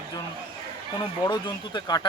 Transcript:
কোনো বড় জন্তুতে কাটা।